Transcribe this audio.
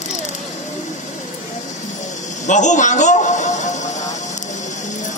बहू मांगो।